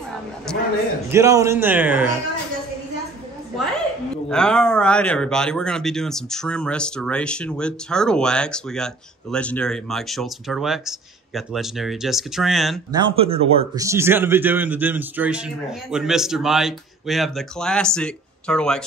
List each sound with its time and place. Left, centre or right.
0.5 s a sound: centre
1.1 s a man's voice: centre
4.3 s speech: centre
12.9 s speech: right
13.8 s speech: centre